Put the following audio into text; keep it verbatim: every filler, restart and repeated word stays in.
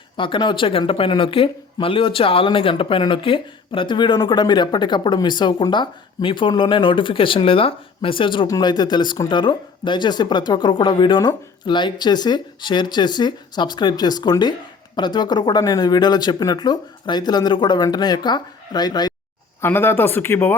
పక్కనే వచ్చే గంట పైన నొక్కి, మళ్ళీ వచ్చే ఆల్ అనే గంట పైన నొక్కి, ప్రతి వీడియోను కూడా మీరు ఎప్పటికప్పుడు మిస్ అవ్వకుండా మీ ఫోన్లోనే నోటిఫికేషన్ లేదా మెసేజ్ రూపంలో అయితే తెలుసుకుంటారు. దయచేసి ప్రతి ఒక్కరు కూడా వీడియోను లైక్ చేసి, షేర్ చేసి, సబ్స్క్రైబ్ చేసుకోండి. ప్రతి ఒక్కరు కూడా నేను ఈ వీడియోలో చెప్పినట్లు రైతులందరూ కూడా వెంటనే యొక్క రై రై అన్నదాత సుఖీభవ.